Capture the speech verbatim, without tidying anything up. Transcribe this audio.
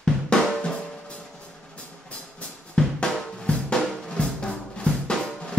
(no speech)